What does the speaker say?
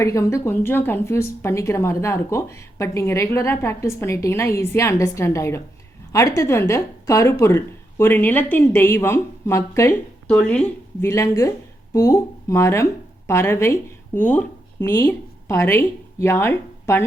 படிக்கும் போது கொஞ்சம் கன்ஃபியூஸ் பண்ணிக்கிற மாதிரி தான் இருக்கும். பட் நீங்கள் ரெகுலராக ப்ராக்டிஸ் பண்ணிட்டீங்கன்னா ஈஸியாக அண்டர்ஸ்டாண்ட் ஆகிடும். அடுத்தது வந்து கருப்பொருள். ஒரு நிலத்தின் தெய்வம், மக்கள், தொழில், விலங்கு, பூ, மரம், பறவை, ஊர், நீர், பறை, யாழ், பண்.